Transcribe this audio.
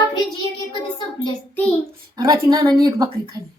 भाकरीची एक एक कधी संपली असती. रात्री नानांनी एक भाकरी खाल्ली.